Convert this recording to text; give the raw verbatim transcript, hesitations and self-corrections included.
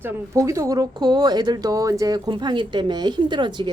좀 보기도 그렇고 애들도 이제 곰팡이 때문에 힘들어지게.